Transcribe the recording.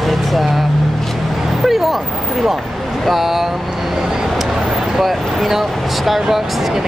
It's pretty long, pretty long. But you know, Starbucks is gonna